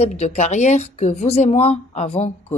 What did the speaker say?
De carrière que vous et moi avons connu.